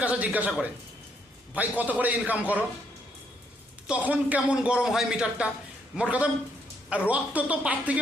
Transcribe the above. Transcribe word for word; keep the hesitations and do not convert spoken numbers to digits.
কাছে জিজ্ঞাসা করে, ভাই কত করে ইনকাম করো, তখন কেমন গরম হয় মিটারটা। মোট কথা, আর রক্ত তো পাত থেকে।